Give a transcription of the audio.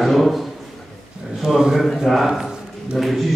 Sono in realtà la decisione.